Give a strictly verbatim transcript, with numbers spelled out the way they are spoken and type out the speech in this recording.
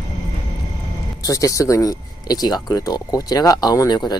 そしてすぐに駅が来ると、こちらが青物横丁。